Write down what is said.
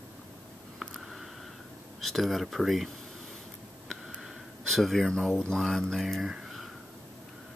Still got a pretty severe mold line there.